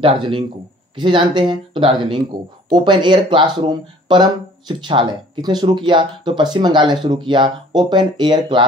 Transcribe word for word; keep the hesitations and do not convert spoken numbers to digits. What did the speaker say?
दार्जिलिंग को। किसे जानते हैं? तो दार्जिलिंग को। Open air classroom परम शिक्षालय किसने शुरू किया? तो पश्चिम बंगाल ने शुरू किया open air class.